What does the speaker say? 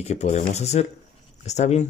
¿Y qué podemos hacer? Está bien.